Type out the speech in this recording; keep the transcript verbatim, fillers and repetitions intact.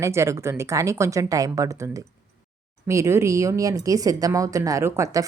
జరుగుతుంది, కానీ కొంచెం టైం పడుతుంది. మీరు రీయూనియన్కి సిద్ధమవుతున్నారు. కొత్త.